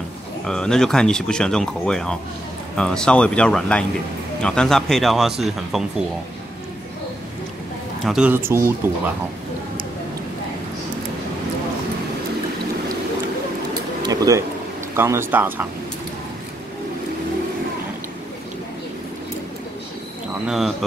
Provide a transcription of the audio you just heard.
那就看你喜不喜欢这种口味了哦。稍微比较软烂一点啊，但是它配料的话是很丰富哦。啊，这个是猪肚吧？哦。哎，不对，刚刚那是大肠。啊，那。